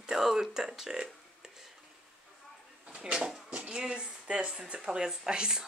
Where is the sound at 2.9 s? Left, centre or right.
Right.